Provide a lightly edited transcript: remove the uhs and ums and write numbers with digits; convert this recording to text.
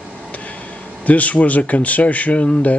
This was a concession that